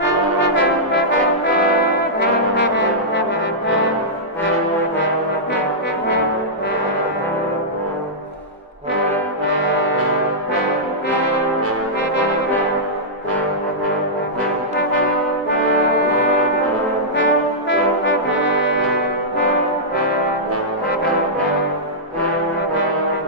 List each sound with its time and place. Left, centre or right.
2.1 s brass instrument: left
17.2 s brass instrument: left